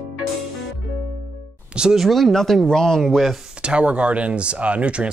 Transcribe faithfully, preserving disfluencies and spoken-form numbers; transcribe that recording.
So there's really nothing wrong with Tower Garden's uh, nutrient